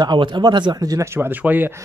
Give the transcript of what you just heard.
أو whatever. هسه إحنا نجي نحكي بعد شوية.